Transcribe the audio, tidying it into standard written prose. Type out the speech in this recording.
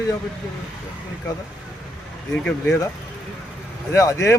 కదా, దీనికేం లేదా? అదే.